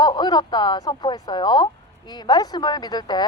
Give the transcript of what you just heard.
의롭다 선포했어요. 이 말씀을 믿을 때.